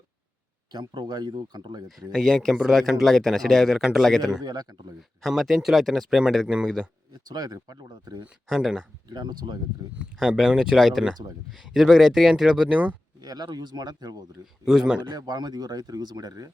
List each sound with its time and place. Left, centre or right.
0.7 s speech: right
2.1 s speech: centre
4.2 s speech: right
5.2 s a man's voice: centre
7.1 s speech: right
8.4 s speech: centre
9.0 s speech: right
10.0 s speech: centre
13.2 s speech: right
14.6 s a man's voice: centre
15.1 s speech: right